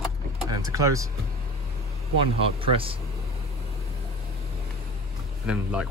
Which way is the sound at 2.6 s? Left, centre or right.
Right.